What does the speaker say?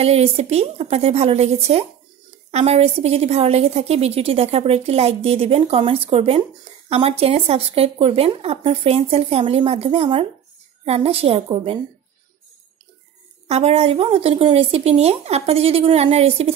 Recipe আপনাদের ভালো লেগেছে। আমার রেসিপি যদি ভালো লেগে থাকে, ভিডিওটি দেখার পর একটি লাইক দিয়ে দিবেন, কমেন্টস করবেন, আমার চ্যানেল সাবস্ক্রাইব করবেন, আপনার ফ্রেন্ডস অ্যান্ড ফ্যামিলির মাধ্যমে আমার রান্না শেয়ার করবেন। আবার আসবো নতুন কোনো রেসিপি নিয়ে। আপনাদের যদি কোনো রান্নার রেসিপি